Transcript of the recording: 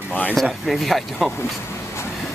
Minds. Maybe I don't.